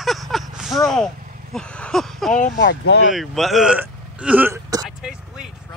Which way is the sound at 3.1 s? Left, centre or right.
Centre.